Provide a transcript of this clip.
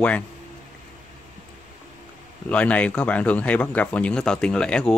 Quan. Loại này các bạn thường hay bắt gặp vào những cái tờ tiền lẻ của.